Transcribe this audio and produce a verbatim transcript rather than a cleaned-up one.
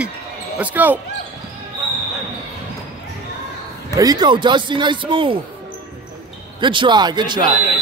Let's go. There you go, Dusty. Nice move. Good try, good try.